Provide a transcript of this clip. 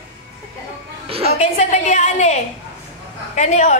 Okay, sa tagyaan eh. Kani oh.